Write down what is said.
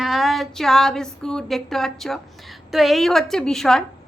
হ্যাঁ, চা বিস্কুট দেখতে পাচ্ছ। তো এই হচ্ছে বিষয়।